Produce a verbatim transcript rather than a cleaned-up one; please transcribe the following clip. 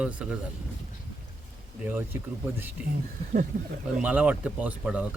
सगळं झालं, देवाची कृपादृष्टी. पण मला वाटतं पाऊस पडावा.